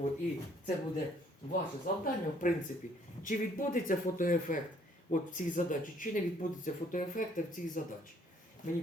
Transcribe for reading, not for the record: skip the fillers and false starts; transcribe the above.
І це буде ваше завдання, в принципі, чи відбудеться фотоефект от в цій задачі, чи не відбудеться фотоефект в цій задачі. Мені